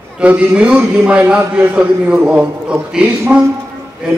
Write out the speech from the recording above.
Το δημιούργημα ενάντια στο δημιουργό, το κτίσμα.